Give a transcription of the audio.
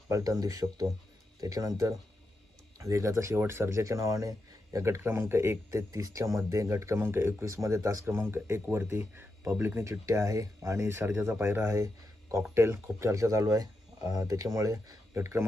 पळताना दिसू शकतो. त्याच्यानंतर वेगाचा शेवट सर्जाच्या नावाने या गट क्रमांक 1 ते 30च्या मध्ये गट क्रमांक 21मध्ये तास क्रमांक 1वरती पब्लिकने चिठ्ठी आहे आणि सर्जाचा पायरा आहे कॉकटेल, खूप चर्चा चालू आहे. त्याच्यामुळे गट क्रमांक.